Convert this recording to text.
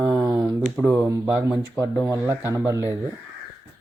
ఇప్పుడు బాగా మంచు పడడం వల్ల కనబడలేదు.